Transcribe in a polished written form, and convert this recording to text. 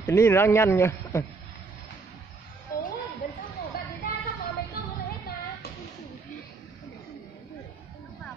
Cái này đang nhăn nhỉ. Ủa, gần xong rồi, bạn ấy ra xong rồi mấy câu nữa là hết mà.